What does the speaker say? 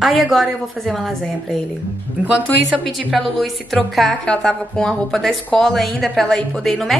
Aí agora eu vou fazer uma lasanha pra ele. Enquanto isso, eu pedi pra Lulu se trocar, que ela tava com a roupa da escola ainda, pra ela ir poder ir no